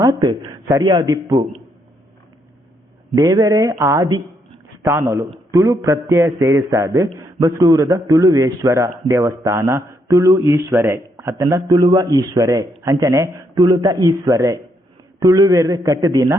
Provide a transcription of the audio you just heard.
ಮಾತ್ ಸರಿಯಾದಿಪ್ಪು. ದೇವೆರೆ ಆದಿ ಸ್ಥಾನೊಲು ತುಳು ಪ್ರತ್ಯಯ ಸೇರಿಸಾದ್ ಬಸ್ರೂರುದ ತುಳುವೇಶ್ವರ ದೇವಸ್ಥಾನ, ತುಳು ಈಶ್ವರೆ ಅತ್ತಂಡ ತುಳುವ ಈಶ್ವರೆ, ಅಂಚನೆ ತುಳುತ ಈಶ್ವರೆ, ತುಳುವೆರ್ ಕಟ್ಟುದಿನ.